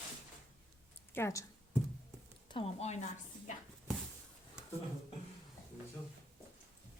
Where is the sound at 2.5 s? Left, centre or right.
Left.